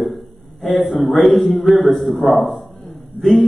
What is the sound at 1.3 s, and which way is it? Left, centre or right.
Speech, left.